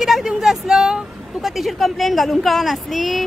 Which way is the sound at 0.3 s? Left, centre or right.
Centre.